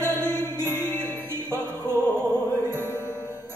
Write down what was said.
Мир и покой.